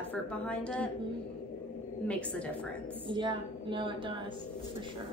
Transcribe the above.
Effort behind it makes a difference. Yeah, no, it does, for sure.